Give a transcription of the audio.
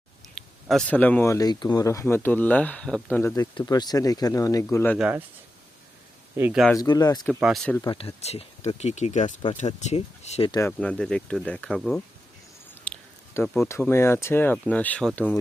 আসসালামু আলাইকুম রহমতুল্লাহ। আপনারা দেখতে পাচ্ছেন এখানে অনেকগুলা গাছ। এই গাছগুলো আজকে পার্সেল পাঠাচ্ছি। তো কি কি গাছ পাঠাচ্ছি সেটা আপনাদের একটু দেখাবো। তো প্রথমে আছে আপনার শতমূলী।